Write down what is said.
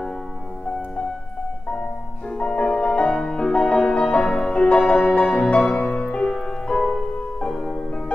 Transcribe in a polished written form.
(no speech)